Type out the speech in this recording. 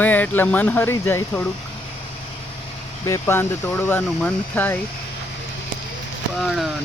એટલે મન હરી જાય થોડુંક, બે પાંદ તોડવાનું મન થાય, પણ.